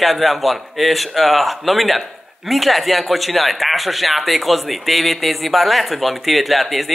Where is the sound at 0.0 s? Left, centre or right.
Centre.